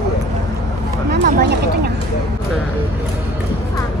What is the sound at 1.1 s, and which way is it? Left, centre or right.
Speech, right.